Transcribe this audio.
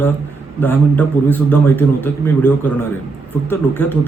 10 मिनिटापूर्वीसुद्धा माहिती नव्हतं की मी व्हिडिओ करणार आहे. फक्त डोक्यात होतं.